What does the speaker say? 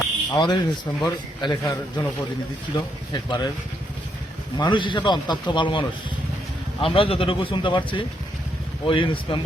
আমাদের ইউনুস মেম্বার এলাকার জনপ্রতিনিধি ছিল একবারের, মানুষ হিসাবে অত্যন্ত ভালো মানুষ। আমরা যতটুকু শুনতে পারছি ওই ইউনুস মেম্বার।